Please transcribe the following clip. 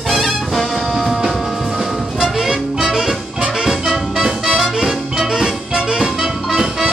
(no speech)